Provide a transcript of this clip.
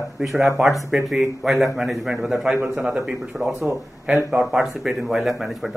We should have participatory wildlife management, where the tribals and other people should also help or participate in wildlife management.